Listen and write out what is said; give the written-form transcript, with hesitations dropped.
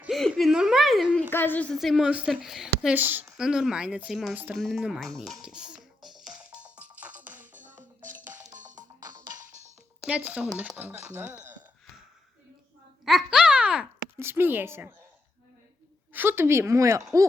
Він нормальний, мені кажеться, цей монстр лиш ненормальний, цей монстр ненормальний якийсь. Я цього можу вбивати. Ага! Не смієшся. Що тобі, моя у?